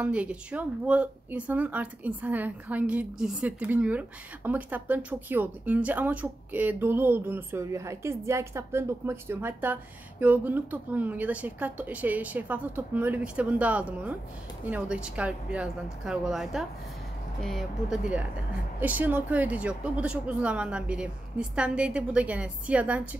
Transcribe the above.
Diye geçiyor. Bu insanın artık insan hangi cinsiyette bilmiyorum. Ama kitapların çok iyi oldu. İnce ama çok dolu olduğunu söylüyor herkes. Diğer kitaplarını da okumak istiyorum. Hatta Yorgunluk Toplumu ya da Şeffaflık Toplumu, öyle bir kitabını da aldım onun. Yine o da çıkar birazdan kargolarda. Burada değil herhalde. Işığın O Kör Edici Yokluğu. Bu da çok uzun zamandan beri listemdeydi. Bu da gene Siyah'dan çıktı.